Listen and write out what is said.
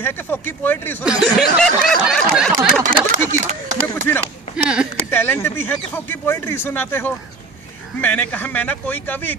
है कि फोकी पोएट्री सुनाते हो। मैं कुछ भी ना हूँ कि टैलेंट भी है कि फोकी पोएट्री सुनाते हो। मैंने कहा मैं ना कोई कवि।